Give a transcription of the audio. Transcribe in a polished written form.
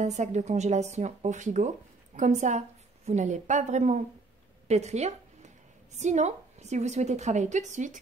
Un sac de congélation au frigo, comme ça vous n'allez pas vraiment pétrir. Sinon, si vous souhaitez travailler tout de suite,